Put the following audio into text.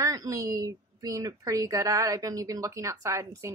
Currently being pretty good at. I've been even looking outside and seeing